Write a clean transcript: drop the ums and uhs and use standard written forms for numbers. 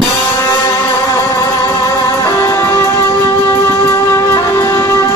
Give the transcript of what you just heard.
(no speech)